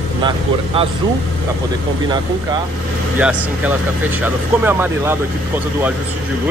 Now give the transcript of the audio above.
Na cor azul, para poder combinar com o carro. E é assim que ela fica fechada. Ficou meio amarelado aqui por causa do ajuste de luz.